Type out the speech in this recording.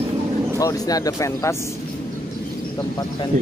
Oh, di sini ada pentas, tempat pentas.